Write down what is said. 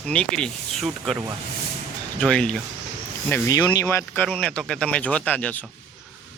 નીકળી શૂટ કરવા. જોઈ લ્યો. ને વ્યૂની વાત કરું ને તો કે તમે જોતા જ હશો.